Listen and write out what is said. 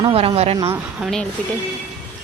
நானும் வரேன் வரேன்னா அவனே எழுப்பிட்டு.